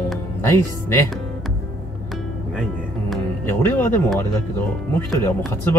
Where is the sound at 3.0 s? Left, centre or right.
Centre.